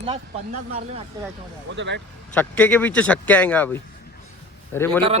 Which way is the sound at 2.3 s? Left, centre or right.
Centre.